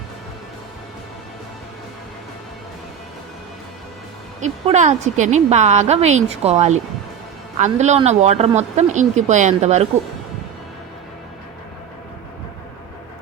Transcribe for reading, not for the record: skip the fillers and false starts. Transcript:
ఇప్పుడు ఆ చికెన్ని బాగా వేయించుకోవాలి, అందులో ఉన్న వాటర్ మొత్తం ఇంకిపోయేంత వరకు.